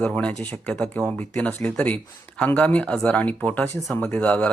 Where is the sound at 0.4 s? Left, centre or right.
Centre.